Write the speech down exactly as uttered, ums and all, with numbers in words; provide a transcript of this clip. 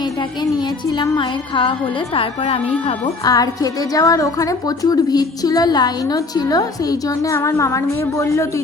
মেয়েটাকে নিয়েছিলাম, মায়ের খাওয়া হলে তারপর আমি খাবো। আর খেতে যাওয়ার ওখানে প্রচুর ভিড় ছিল, লাইনও ছিল, সেই জন্য আমার মামার মেয়ে বলল তুই।